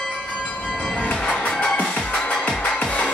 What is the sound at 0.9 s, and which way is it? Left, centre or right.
Music, left.